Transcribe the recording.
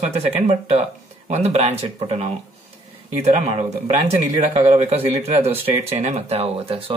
ಮತ್ತೆ second, but ಒಂದು branch ಇಟ್ಬಿಟ್ಟು ನಾವು ಈ ತರ ಮಾಡಬಹುದು. ಬ್ರಾಂಚ್ ಇಲ್ಲಿ ಇಡಕ್ಕಾಗಲ್ಲ, because ಇಲ್ಲಿಟ್ರೆ ಅದು ಸ್ಟ್ರೇಟ್ ಚೈನೇ ಮತ್ತೆ ಆಗುತ್ತೆ. ಸೊ.